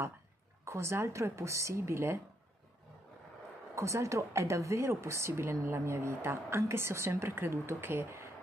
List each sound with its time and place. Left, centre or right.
0.7 s speech: right
3.7 s speech: right